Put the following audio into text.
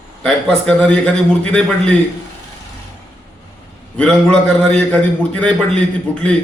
Timepass करणारी एखादी मूर्ती नाही पडली, विरंगुळा करणारी एखादी मूर्ती नाही पडली, ती फुटली.